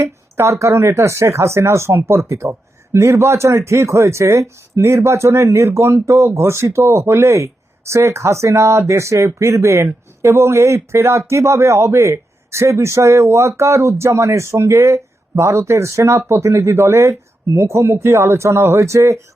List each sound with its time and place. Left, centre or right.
0.0 s a man's voice: right